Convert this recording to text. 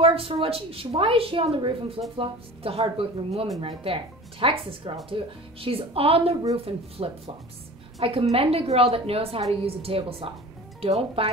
Works for what she, why is she on the roof in flip-flops? It's a hardworking woman right there. Texas girl too. She's on the roof in flip-flops. I commend a girl that knows how to use a table saw. Don't buy.